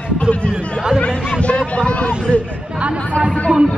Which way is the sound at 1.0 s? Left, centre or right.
Left.